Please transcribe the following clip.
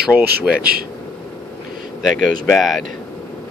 Control switch that goes bad.